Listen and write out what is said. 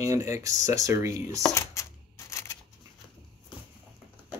And accessories.